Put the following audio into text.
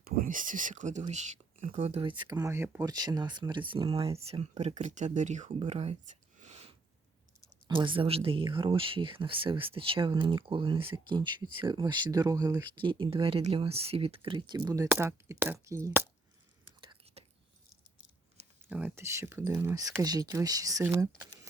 Повністю вся кладовицька магія порчі насмерть знімається, перекриття доріг убирається. У вас завжди є гроші, їх на все вистачає, вони ніколи не закінчуються. Ваші дороги легкі і двері для вас всі відкриті. Буде так і так і є. Так і так. Давайте ще подивимось. Скажіть, вищі сили.